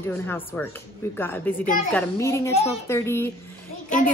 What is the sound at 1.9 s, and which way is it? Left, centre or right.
A woman's voice, centre.